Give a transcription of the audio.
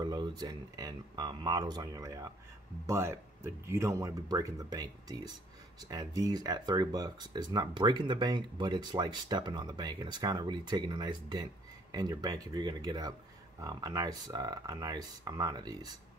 Loads and models on your layout, but you don't want to be breaking the bank with these. And these at 30 bucks is not breaking the bank, but it's like stepping on the bank, and it's kind of really taking a nice dent in your bank if you're going to get up a nice amount of these.